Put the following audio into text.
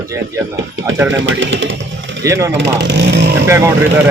ಜಯಂತಿಯನ್ನು ಆಚರಣೆ ಮಾಡಿದ್ದೀವಿ. ಏನು ನಮ್ಮ ಕೆಂಪೇಗೌಡರು ಇದ್ದಾರೆ.